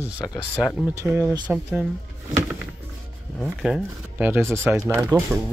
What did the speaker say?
It's like a satin material or something. Okay, that is a size 9. Go for